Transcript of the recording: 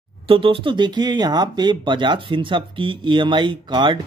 तो दोस्तों देखिए, यहाँ पे बजाज फिनसर्व की EMI card.